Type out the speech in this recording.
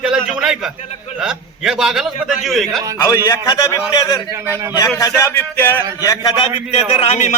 त्याला जीव नाही का? हा? या वाघालाच पण जीव आहे का? अहो, एखादा बिबट्या जर आम्ही.